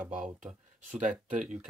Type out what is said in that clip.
about, so that you